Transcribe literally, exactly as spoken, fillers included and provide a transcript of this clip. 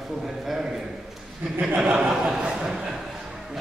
Full head of hair again.